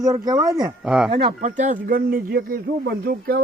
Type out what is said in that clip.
કહેવાય ને, એના 50 ગણની જે કે શું બંદૂક કહેવાય.